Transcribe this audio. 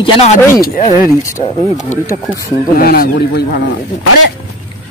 কেন হাত এই রিচটা, এই ঘড়িটা খুব সুন্দর। না না, ঘড়ি বই ভালো না। আরে।